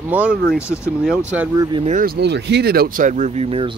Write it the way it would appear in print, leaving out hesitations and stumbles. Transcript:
Monitoring system in the outside rearview mirrors, and those are heated outside rearview mirrors.